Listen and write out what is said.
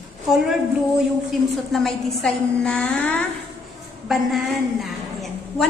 Color blue yung swimsuit na may design na banana. Ayan.